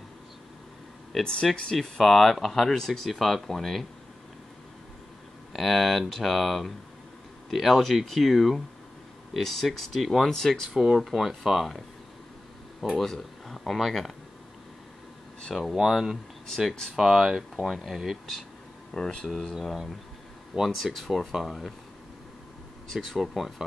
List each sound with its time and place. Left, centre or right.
1.2 s speech: centre
1.8 s speech: centre
5.5 s speech: centre
12.9 s speech: centre
15.7 s speech: centre
16.4 s speech: centre
16.9 s speech: centre
22.9 s speech: centre